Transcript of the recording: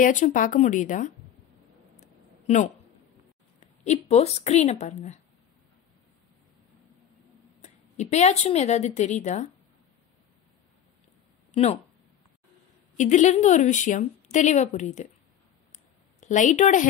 எதையாச்சும் பார்க்க முடியுதா? நோ. இப்போ ஸ்க்ரீனை பாருங்க. இப்பயாச்சும் ஏதாவது தெரியுதா? நோ. இதிலிருந்து ஒரு விஷயம் தெளிவாக புரியுது. லைட்டோட.